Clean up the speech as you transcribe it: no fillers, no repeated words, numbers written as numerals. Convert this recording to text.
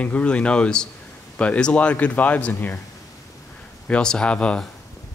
Who really knows? But there's a lot of good vibes in here. We also have a